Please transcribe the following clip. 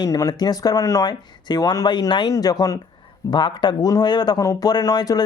মানে 3 স্কোয়ার মানে 9, সেই 1/9 যখন ভাগটা গুণ হয়ে যাবে তখন উপরে 9 চলে।